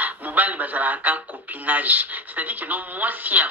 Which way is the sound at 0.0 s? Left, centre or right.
Right.